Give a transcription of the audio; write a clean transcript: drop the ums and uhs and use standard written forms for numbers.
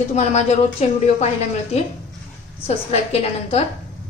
तुम्हाला माझ्या रोजचे व्हिडिओ पाहायला मिळतील सबस्क्राईब केल्यानंतर.